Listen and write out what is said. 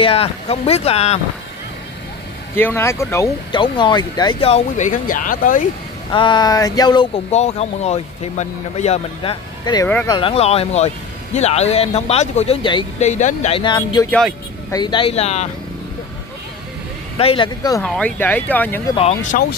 Không biết là chiều nay có đủ chỗ ngồi để cho quý vị khán giả tới giao lưu cùng cô không mọi người. Thì mình bây giờ mình đó, cái điều đó rất là đáng lo mọi người. Với lại em thông báo cho cô chú anh chị đi đến Đại Nam vui chơi thì đây là cái cơ hội để cho những cái bọn xấu.